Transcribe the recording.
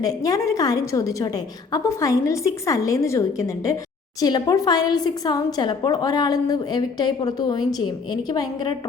ഞാനൊരു കാര്യം ചോദിച്ചോട്ടെ, അപ്പോൾ ഫൈനൽ 6 അല്ലേന്ന് ചോദിക്കുന്നുണ്ട്. ചിലപ്പോൾ ഫൈനൽ 6 ആവും, ചിലപ്പോൾ ഒരാളിന്ന് എവിക്റ്റായി പുറത്തു പോവുകയും ചെയ്യും. എനിക്ക് ഭയങ്കര.